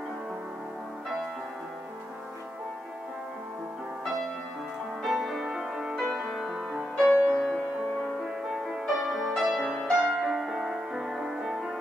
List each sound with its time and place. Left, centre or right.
5.0 s music: centre
7.1 s music: centre
8.2 s music: centre